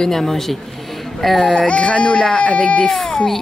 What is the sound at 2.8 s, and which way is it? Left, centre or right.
Speech, centre.